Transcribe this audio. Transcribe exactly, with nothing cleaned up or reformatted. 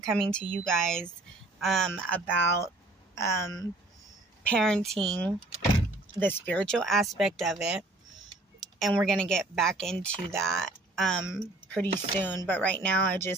Coming to you guys um, about um, parenting, the spiritual aspect of it. And we're gonna get back into that um, pretty soon. But right now, I just